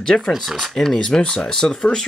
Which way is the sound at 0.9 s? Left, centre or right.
Centre.